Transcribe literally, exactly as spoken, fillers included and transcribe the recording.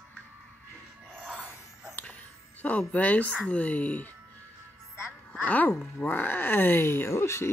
So basically, all right. Oh, she.